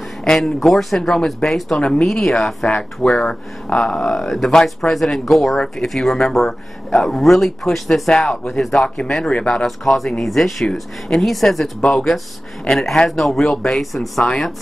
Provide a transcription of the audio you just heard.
And Gore syndrome is based on a media effect where the Vice President Gore, if you remember, really pushed this out with his documentary about us causing these issues. And he says it's bogus and it has no real base in science.